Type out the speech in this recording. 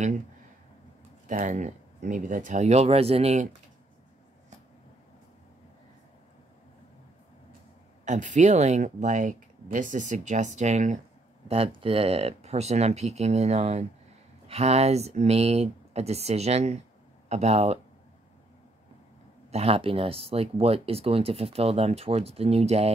Then maybe that's how you'll resonate. I'm feeling like this is suggesting that the person I'm peeking in on has made a decision about the happiness, like what is going to fulfill them towards the new day.